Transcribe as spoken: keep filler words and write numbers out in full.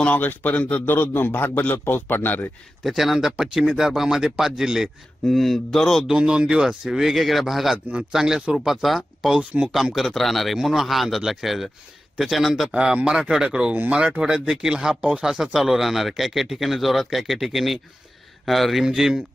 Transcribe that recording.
दोन ऑगस्टपर्यंत दररोज भाग बदलत पाऊस पडणार आहे. त्याच्यानंतर पश्चिम विदर्भामध्ये पाच जिल्हे अं, दररोज दोन दोन दिवस वेगवेगळ्या भागात चांगल्या स्वरूपाचा पाऊस मुक्काम करत राहणार आहे, म्हणून हा अंदाज लक्षात घ्यायचा. त्याच्यानंतर अं, मराठवाड्याकडे, मराठवाड्यात देखील हा पाऊस असा चालू राहणार आहे. काही काही ठिकाणी जोरात, काही काही ठिकाणी अं, रिमझिम.